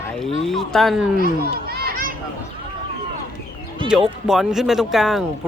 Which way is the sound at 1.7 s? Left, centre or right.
Right.